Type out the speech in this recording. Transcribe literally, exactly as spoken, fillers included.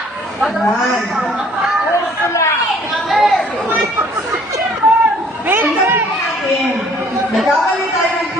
Yan. Tanggapin natin. Nagkamali tayo ng